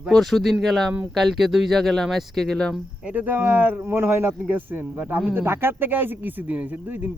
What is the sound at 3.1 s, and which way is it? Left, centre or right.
A man's voice, right.